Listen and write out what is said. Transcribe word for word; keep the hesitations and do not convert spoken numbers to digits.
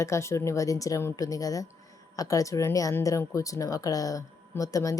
నరకాసురుడిని వధించడం ఉంటుంది కదా, అక్కడ చూడండి అందరం కూర్చున్నాం. అక్కడ మొత్తం మంది.